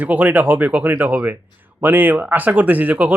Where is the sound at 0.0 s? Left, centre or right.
Right.